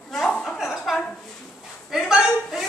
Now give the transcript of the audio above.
No? Okay, that's fine. Anybody?